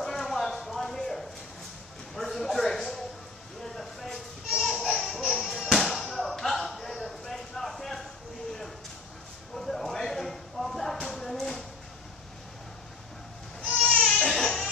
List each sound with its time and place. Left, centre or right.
0.0 s clip-clop: centre
2.1 s a sound: centre
14.0 s baby cry: centre